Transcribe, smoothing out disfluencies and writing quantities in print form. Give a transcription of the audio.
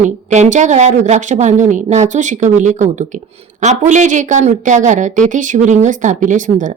त्यांच्या गळा रुद्राक्ष बांधून नाचू शिकविले कौतुके. आपुले जे का नृत्यागार तेथे शिवलिंग स्थापिले सुंदर.